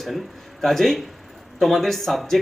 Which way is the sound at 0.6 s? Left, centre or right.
Centre.